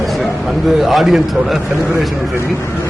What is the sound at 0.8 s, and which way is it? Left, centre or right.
Speech, centre.